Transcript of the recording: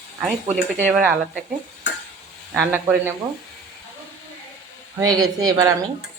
আমি পুলি পিঠের এবার আলাটাকে রান্না করে নেব। হয়ে গেছে। এবার আমি